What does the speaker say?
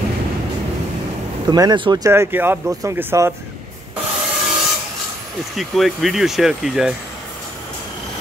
तो मैंने सोचा है कि आप दोस्तों के साथ इसकी कोई एक वीडियो शेयर की जाए।